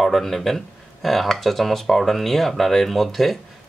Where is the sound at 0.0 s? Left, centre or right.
Centre.